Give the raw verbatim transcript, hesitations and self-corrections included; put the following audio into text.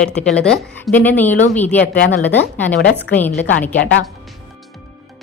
എടുത്തിട്ടുള്ളത്. ഇതിന്റെ നീളവും വീതി എത്രയാന്നുള്ളത് ഞാനിവിടെ സ്ക്രീനിൽ കാണിക്കാം കേട്ടോ.